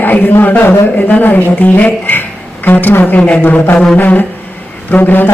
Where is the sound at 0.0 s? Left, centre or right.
Left.